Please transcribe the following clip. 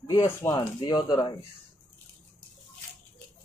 DS1 Deodorize.